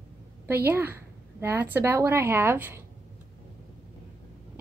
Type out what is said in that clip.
But yeah, that's about what I have.